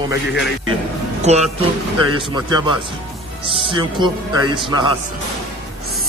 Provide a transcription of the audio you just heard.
Minha guerreira aí. 4, é isso, mantém a base. 5, é isso na raça.